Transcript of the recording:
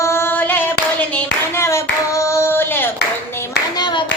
બોલ, બોલને માનવ બોલ, બોલને માનવ.